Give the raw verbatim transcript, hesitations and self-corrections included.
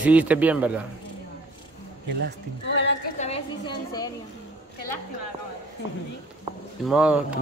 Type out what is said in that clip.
Decidiste bien, ¿verdad? Qué lástima. Ojalá que esta vez sí sea en serio. Qué lástima, la cámara. Ni modo.